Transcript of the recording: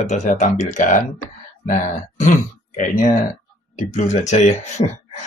Atau saya tampilkan. Nah, kayaknya di blur saja ya.